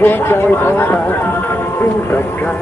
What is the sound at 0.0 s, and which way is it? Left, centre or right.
Speech, left.